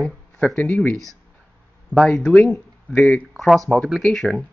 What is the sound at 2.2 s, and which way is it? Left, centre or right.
Speech, left.